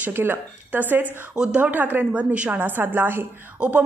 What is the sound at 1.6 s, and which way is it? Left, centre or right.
Speech, right.